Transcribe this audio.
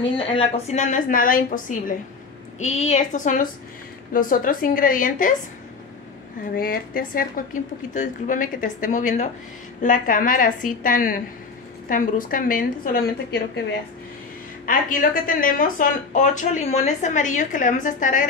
En la cocina no es nada imposible. Y estos son los otros ingredientes. A ver, te acerco aquí un poquito. Discúlpame que te esté moviendo la cámara así tan bruscamente. Solamente quiero que veas. Aquí lo que tenemos son 8 limones amarillos que le vamos a estar agregando.